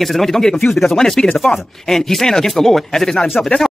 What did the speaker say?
His anointed. Don't get it confused because the one that's speaking is the Father. And he's saying against the Lord as if it's not himself. But that's how